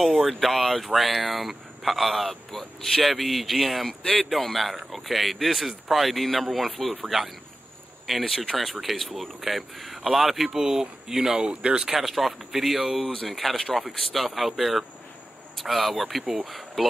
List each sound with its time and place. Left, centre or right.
0.3 s speech: centre
13.0 s speech: centre
13.3 s speech: centre